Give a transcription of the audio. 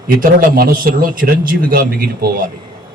ఇతరుల మనస్సులలో చిరంజీవిగా మిగిలిపోవాలి.